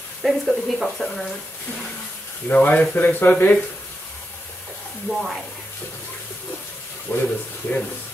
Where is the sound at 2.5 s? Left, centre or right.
Left.